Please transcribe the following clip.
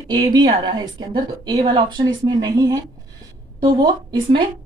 ए भी आ रहा है इसके अंदर, तो ए वाला ऑप्शन इसमें नहीं है, तो वो इसमें।